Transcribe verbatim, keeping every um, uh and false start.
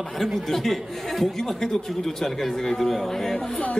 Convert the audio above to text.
많은 분들이 보기만 해도 기분 좋지 않을까 이런 생각이 들어요. 예. 감사합니다.